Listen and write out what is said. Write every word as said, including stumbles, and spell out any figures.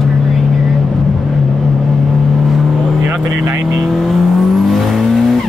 Turn right here. Well, you don't have to do ninety.